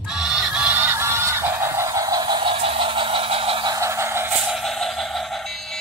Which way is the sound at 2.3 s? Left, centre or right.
Right.